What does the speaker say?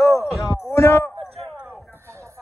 1.